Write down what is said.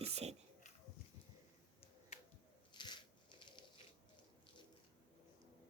Seni.